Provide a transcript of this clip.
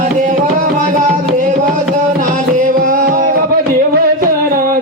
देव, मायबाप देवसना देव. बाबा देवसना.